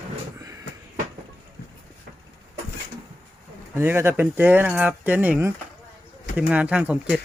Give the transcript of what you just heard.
อันนี้ก็จะเป็นเจ๊นะครับ เจ๊หนิง ทีมงานช่างสมจิต